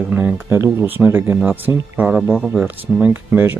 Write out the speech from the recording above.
է ընկնելու, ռուսները գնացին, Ղարաբաղը վերցնում ենք մեր